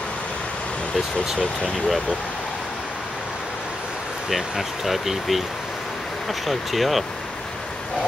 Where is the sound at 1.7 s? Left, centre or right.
Centre.